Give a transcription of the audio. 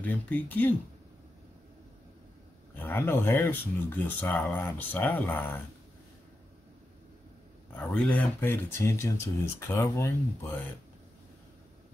Than PQ. And I know Harrison is good sideline to sideline. I really haven't paid attention to his covering, but